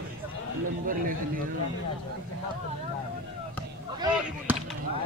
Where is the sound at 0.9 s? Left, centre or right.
Right.